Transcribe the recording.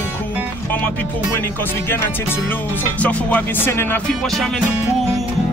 Cool. All my people winning 'cause we get nothing to lose. So for I've been sinning, I feel wash I'm in the pool.